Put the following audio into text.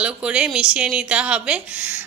করে মিশিয়ে নিতে হবে।